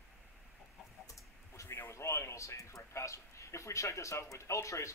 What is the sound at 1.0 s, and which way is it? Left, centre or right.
Speech, left.